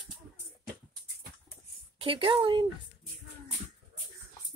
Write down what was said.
Keep going.